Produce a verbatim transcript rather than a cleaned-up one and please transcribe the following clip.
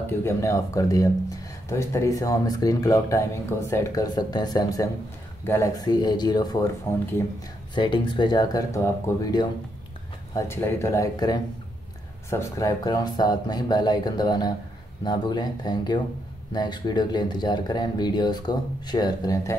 क्योंकि हमने ऑफ कर दिया। तो इस तरीके से home screen clock timing को सेट कर सकते हैं Samsung Galaxy A zero four phone की सेटिंग्स पे जाकर। तो आपको वीडियो अच्छी लगी तो लाइक करें, सब्सक्राइब करें और साथ में ही बेल आइकन दबाना ना भूलें। Thank you. Next video के लिए इंतज़ार करें, वीडियोस को शेयर करें। Thank.